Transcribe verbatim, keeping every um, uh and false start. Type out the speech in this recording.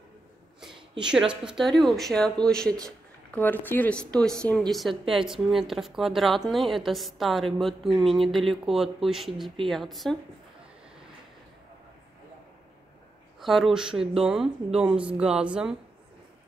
Еще раз повторю, общая площадь квартиры сто семьдесят пять метров квадратных. Это старый Батуми, недалеко от площади Пьяцца. Хороший дом, дом с газом.